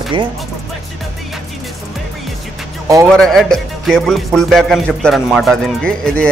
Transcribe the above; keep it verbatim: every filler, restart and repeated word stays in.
Over head cable pull back అని చెప్తారనమాట దీనికి. ఇది.